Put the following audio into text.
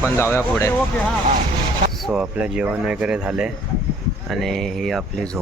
पण जाऊया पुढे. सो आपलं जेवण वगैरे झाले आणि ही आपली झोप.